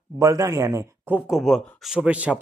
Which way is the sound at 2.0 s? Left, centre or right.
Centre.